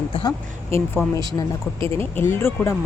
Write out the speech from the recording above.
ಇನ್ಫಾರ್ಮೇಷನನ್ನು ಕೊಟ್ಟಿದ್ದೀನಿ. ಎಲ್ಲರೂ ಕೂಡ.